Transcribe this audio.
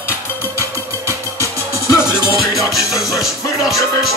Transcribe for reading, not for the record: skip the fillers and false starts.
Les digo, mira, quítense, mira que vengo.